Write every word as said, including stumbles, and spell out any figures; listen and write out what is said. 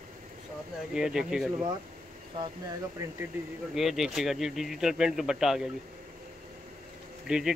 साथ में आएगी पठानी ये देखिएगा जी, सलवार, साथ में आएगा प्रिंटेड डिजिटल दुपट्टा। ये देखिएगा जी, डिजिटल प्रिंट दुपट्टा आ गया जी। डिजिटल।